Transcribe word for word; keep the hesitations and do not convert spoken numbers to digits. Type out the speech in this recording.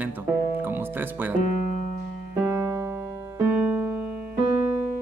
Lento, como ustedes puedan.